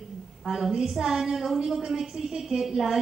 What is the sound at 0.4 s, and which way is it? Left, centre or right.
A woman's voice, centre.